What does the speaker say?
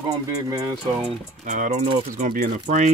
Going big, man. So I don't know if it's gonna be in the frame.